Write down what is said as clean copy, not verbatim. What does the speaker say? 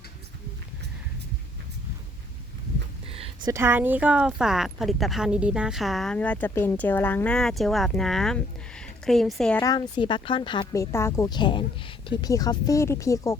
สุดท้ายนี้ก็ฝากผลิตภัณฑ์ดีๆนะคะ ไม่ว่าจะเป็นเจลล้างหน้า เจลอาบน้ำ ครีมเซรั่ม Sea Buckthorn Plus Beta Glucan TP Coffee TP โก